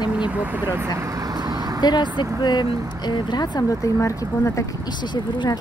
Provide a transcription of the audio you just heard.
Mi nie było po drodze. Teraz jakby wracam do tej marki, bo ona tak iście się wyróżnia.